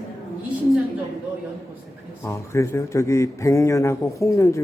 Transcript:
20년 정도 연꽃을 그렸어요. 아, 그래서요? 저기 백련하고 홍련.